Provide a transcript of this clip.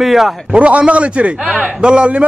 Miyaahe. War waxaan maqli jiray. Dallaalnimo.